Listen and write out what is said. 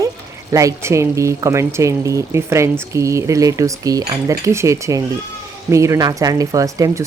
Like చేయండి, comment చేయండి, మీ ఫ్రెండ్స్కి, రిలేటివ్స్కి అందరికీ షేర్ చేయండి. మీరు నా ఛానల్ని ఫస్ట్ టైం.